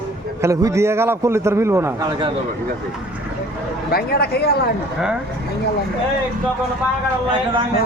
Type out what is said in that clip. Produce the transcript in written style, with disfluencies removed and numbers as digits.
খালি হুই দিয়ে গালাপ করলে তোর মিলবো না। ঠিক আছে। হ্যাঁ।